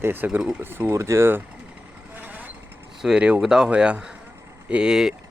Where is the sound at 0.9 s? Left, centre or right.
Right.